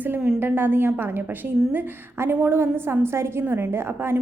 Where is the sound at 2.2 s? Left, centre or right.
Right.